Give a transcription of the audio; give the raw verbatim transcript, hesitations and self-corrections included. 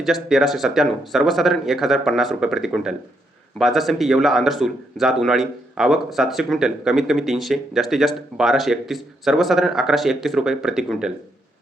जास्त तेराशे सत्त्याण्णव, सर्वसाधारण एक हजार पन्नास रुपये प्रति क्विंटल. बाजार समिती येवला आंदरसूल, जात उन्हाळी, आवक सातशे क्विंटल, कमीत कमी तीनशे, जास्तीत जास्त बाराशे एकतीस, सर्वसाधारण अकराशे एकतीस रुपये प्रति क्विंटल.